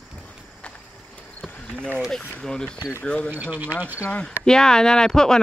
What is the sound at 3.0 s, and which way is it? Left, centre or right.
Speech, left.